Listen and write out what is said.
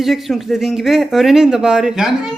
Diyecek çünkü dediğin gibi. Öğrenelim de bari. Yani.